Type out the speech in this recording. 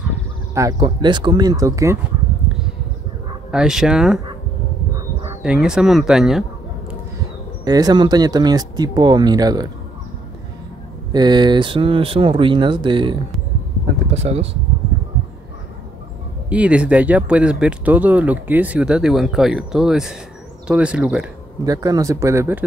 Les comento que allá en esa montaña también es tipo mirador. Son ruinas de antepasados. Y desde allá puedes ver todo lo que es ciudad de Huancayo, todo ese lugar. De acá no se puede ver.